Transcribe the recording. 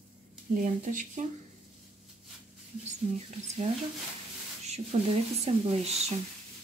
Ленточки. Зараз ми їх розв'яжемо, щоб подивитися ближче.